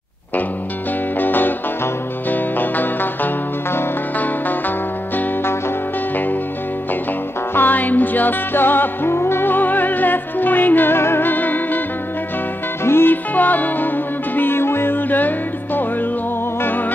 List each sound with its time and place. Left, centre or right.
1.2 s music: left
7.5 s music: left
12.8 s music: left
13.1 s music: left
14.3 s music: left